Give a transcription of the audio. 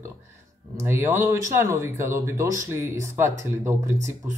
I onda ovi članovi kada bi došli i shvatili da u principu